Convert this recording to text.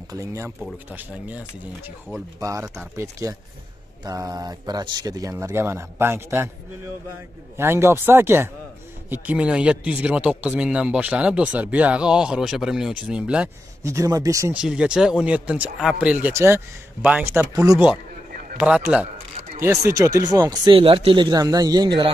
Qilingan, полик tashlangan, сиденье чехол, bari торпедка. Так, братишка deganlarga mana bankdan. Yangi olibsiz, aka. 2 million 729 mingdan boshlanib, do'stlar, bu yog'i oxiri o'sha 1 million 300 ming bilan 25-yilgacha, 17 aprelgacha bankda puli bor. Брат lar. Если что, telefon qilsanglar, Telegramdan yengil.